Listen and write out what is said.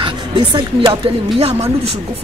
They psyched me up, telling me, yeah, Manu, you should go for